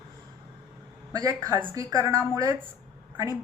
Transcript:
म्हणजे खाजगीकरणामुळेच आणि.